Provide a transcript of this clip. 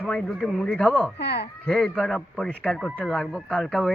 সময় দুটি মুড়ি খাবো, হ্যাঁ। খেয়ে এরপর পরিষ্কার করতে লাগবো। কালকে।